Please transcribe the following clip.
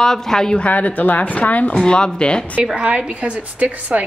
Loved how you had it the last time. Loved it. Favorite hide because it sticks